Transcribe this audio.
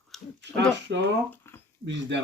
720 টাকা।